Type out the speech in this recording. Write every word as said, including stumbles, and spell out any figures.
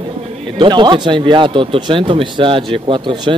E dopo No. che ci ha inviato ottocento messaggi e quattrocento